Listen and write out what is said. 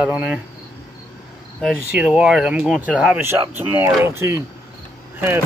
On there. As you see the wires, I'm going to the hobby shop tomorrow to have